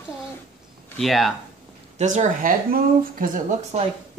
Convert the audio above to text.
Yeah. Does her head move? Because it looks like